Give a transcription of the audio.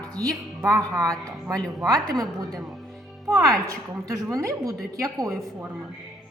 Їх багато. Малювати ми будемо пальчиком, тож вони будуть якої форми?